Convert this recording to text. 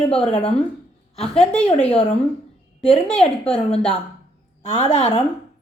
மீறுபவர்களும் அகந்தையுடையோரும் பெருமை அடிப்பவர்களும் தான். ஆதாரம்.